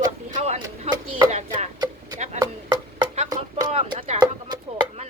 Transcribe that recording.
วกที่เฮาอันเฮาจีล่ะจ้ะกับอันผักหอมป้อมเนาะจ้ะเฮาก็มาโขลกให้มัน